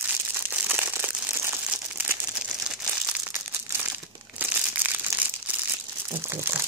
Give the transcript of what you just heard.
Eccolo qua.